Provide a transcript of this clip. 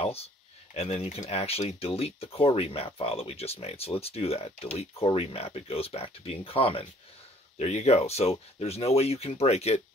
And then you can actually delete the Coremap file that we just made. So let's do that. Delete Coremap. It goes back to being common. There you go. So there's no way you can break it.